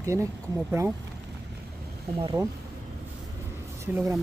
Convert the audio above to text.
Tiene como brown o marrón. Si logran.